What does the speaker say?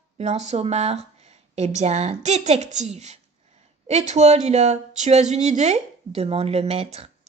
Lance Omar. Eh bien, détective. Et toi, Lila, tu as une idée? Demande le maître.